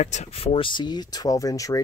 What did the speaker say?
4C 12-inch radio.